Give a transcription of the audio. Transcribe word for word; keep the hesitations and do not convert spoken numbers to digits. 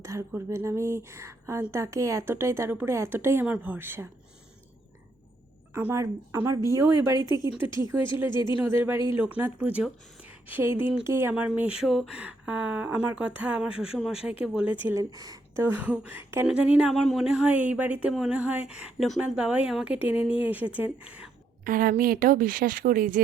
উদ্ধার করবেন। আমি তাকে এতটাই, তার উপরে এতটাই আমার ভরসা। আমার আমার বিয়েও এ বাড়িতে কিন্তু ঠিক হয়েছিল যেদিন ওদের বাড়ি লোকনাথ পুজো, সেই দিনকেই আমার মেসো আমার কথা আমার শ্বশুরমশাইকে বলেছিলেন। তো কেন জানি না আমার মনে হয় এই বাড়িতে মনে হয় লোকনাথ বাবাই আমাকে টেনে নিয়ে এসেছেন। আর আমি এটাও বিশ্বাস করি যে।